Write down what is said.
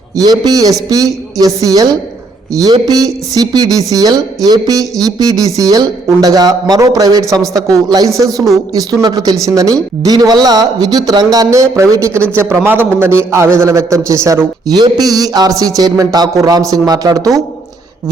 APSPSCL, AP CPDCL, AP EPDCL ఉండగా మరో private సంస్థకు లైసెన్సులు ఇస్తున్నట్లు తెలిసిందని, దీనివల్ల విద్యుత్ రంగాన్నే ప్రైవేటీకరించే ప్రమాదం ఉందని ఆవేదన వ్యక్తం చేశారు. ఏపీఈఆర్సీ చైర్మన్ ఠాకూర్ రామ్ సింగ్ మాట్లాడుతూ,